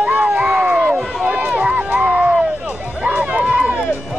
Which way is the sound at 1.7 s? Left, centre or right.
Right.